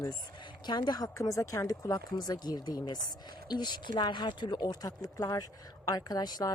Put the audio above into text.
Kendi hakkımıza, kendi kul hakkımıza girdiğimiz, ilişkiler, her türlü ortaklıklar, arkadaşlar.